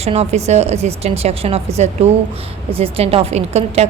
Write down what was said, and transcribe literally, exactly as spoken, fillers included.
Officer, Assistant Section Officer two, Assistant of Income Tax.